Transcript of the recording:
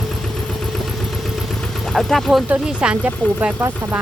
ถ้าพ้นตัวที่ฉันจะปูไปก็สบาย